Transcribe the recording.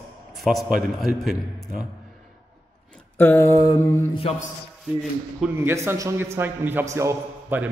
Fast bei den Alpen. Ja. Ich habe es den Kunden gestern schon gezeigt und ich habe sie auch bei der